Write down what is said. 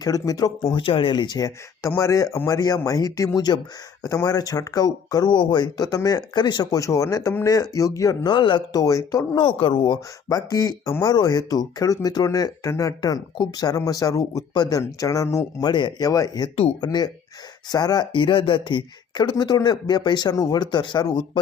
ખેડૂત મિત્રો પહોંચાડેલી છે. તમારે અમારી આ માહિતી મુજબ તમારે છંટકાવ કરવો હોય તો તમે કરી શકો છો અને તમને યોગ્ય ન લાગતો હોય તો ન કરવો. બાકી અમારો હેતુ ખેડૂત મિત્રોને ટનાટન ખૂબ સારામાં સારું ઉત્પાદન ચણાનું મળે એવા હેતુ અને સારા ઈરાદાથી ખેડૂત મિત્રોને બે પૈસાનું વળતર, સારું ઉત્પાદન.